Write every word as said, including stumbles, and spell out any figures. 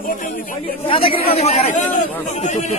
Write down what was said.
त्यहाँदेखि।